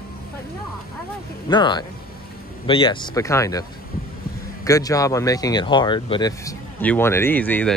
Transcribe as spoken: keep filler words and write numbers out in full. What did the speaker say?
But not. I like it Not. But yes, but kind of. Good job on making it hard, but if you want it easy, then.